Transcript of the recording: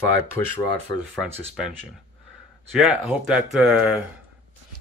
Push rod for the front suspension. So yeah, I hope that